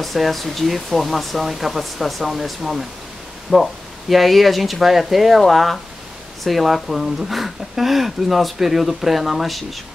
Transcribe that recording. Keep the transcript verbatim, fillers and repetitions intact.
Processo de formação e capacitação nesse momento. Bom, e aí a gente vai até lá, sei lá quando, do nosso período pré-namashístico.